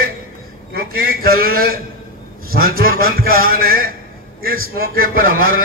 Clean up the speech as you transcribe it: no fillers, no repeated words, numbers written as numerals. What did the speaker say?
क्योंकि कल सांचौर बंद का आन है, इस मौके पर हमारे।